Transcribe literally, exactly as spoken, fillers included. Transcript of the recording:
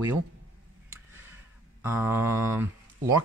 Wheel. Um, lock.